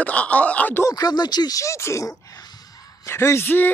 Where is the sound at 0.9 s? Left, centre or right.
Left.